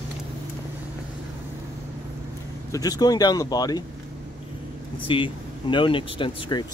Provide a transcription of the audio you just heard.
So just going down the body, you can see no nicks, dents, scrapes.